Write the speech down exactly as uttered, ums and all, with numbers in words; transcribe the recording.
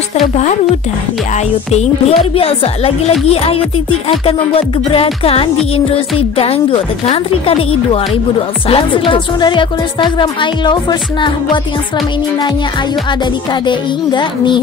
Terbaru dari Ayu Ting Ting. Luar biasa, lagi-lagi Ayu Ting Ting akan membuat gebrakan di industri dangdut dengan K D I dua ribu dua puluh satu. Langsung, langsung dari akun Instagram iLovers. Nah, buat yang selama ini nanya Ayu ada di K D I enggak nih?